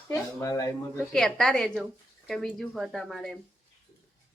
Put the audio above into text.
મારા લાઈફમાં તો કહેતા રહેજો કે બીજું હોય તમારે એમ.